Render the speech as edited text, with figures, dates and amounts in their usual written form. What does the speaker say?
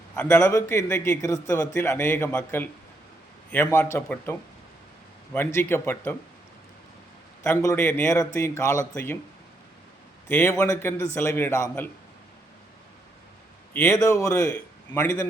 அந்த அளவுக்கு இன்றைக்கு கிறிஸ்தவத்தில் அநேக மக்கள் ஏமாற்றப்பட்டும் வஞ்சிக்கப்பட்டும் தங்களுடைய நேரத்தையும் காலத்தையும் தேவனுக்கென்று செலவிடாமல் ஏதோ ஒரு மனிதன்.